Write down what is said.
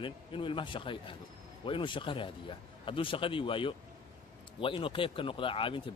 Inuu ilmaha shaqo aado, waa inuu shaqo raadiyaa. Hadduu shaqadii waayo, waa inuu qayb ka noqdaa caawinta.